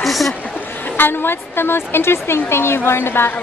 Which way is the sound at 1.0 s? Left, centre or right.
Left.